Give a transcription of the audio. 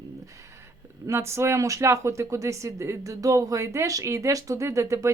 На своєму шляху ти кудись довго йдеш і йдеш туди, де тебе.